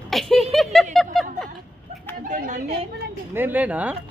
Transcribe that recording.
నేను లేనా?